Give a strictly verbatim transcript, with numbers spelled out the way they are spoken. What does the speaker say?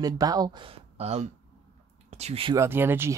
Mid-battle, um, to shoot out the energy.